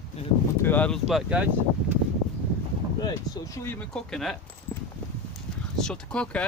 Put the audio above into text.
My two arrows back, guys. Right, so I'll show you my coconut. So to cook it,